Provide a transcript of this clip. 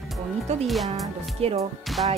Bonito día, los quiero. Bye.